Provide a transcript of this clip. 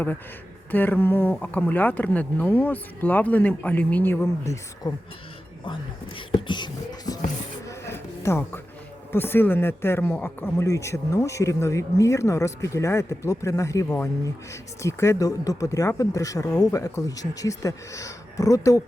Термоакумуляторне дно з вплавленим алюмінієвим диском. А ну, що тут ще написано? Так, посилене термоакумулююче дно, що рівномірно розподіляє тепло при нагріванні, стійке до подряпин, тришарове, екологічно чисте.